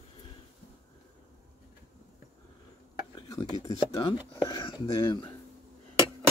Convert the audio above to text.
Quickly get this done, and then.